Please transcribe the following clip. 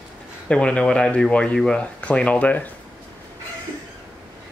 They want to know what I do while you clean all day.